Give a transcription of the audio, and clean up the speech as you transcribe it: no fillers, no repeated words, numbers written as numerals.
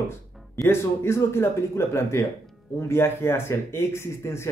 Y eso es lo que la película plantea, un viaje hacia el existencialismo.